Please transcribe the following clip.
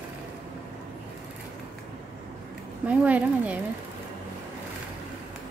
Máy quay rất là nhẹ nha.